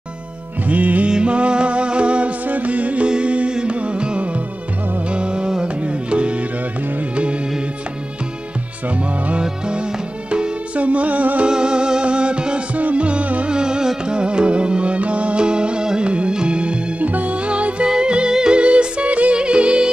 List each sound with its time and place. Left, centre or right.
0.7 s music: right
1.0 s music: right
2.4 s music: right
9.4 s music: right
11.4 s music: right
13.5 s music: centre
17.0 s music: right